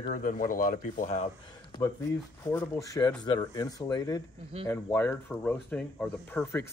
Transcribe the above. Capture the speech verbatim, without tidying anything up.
Than what a lot of people have. But these portable sheds that are insulated Mm-hmm. and wired for roasting are the perfect.